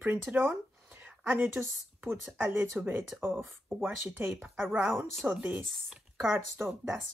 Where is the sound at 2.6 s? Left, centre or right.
Right.